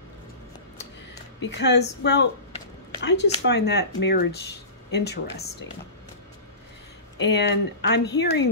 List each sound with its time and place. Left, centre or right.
1.4 s speech: left
7.2 s speech: left